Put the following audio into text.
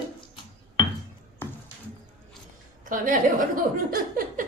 खाने आह्ले बनाओ।